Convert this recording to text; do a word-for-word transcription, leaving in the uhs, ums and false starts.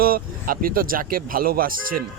আপনি তো যাকে ভালোবাসছেন।